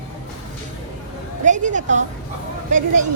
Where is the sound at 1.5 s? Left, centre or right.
Right.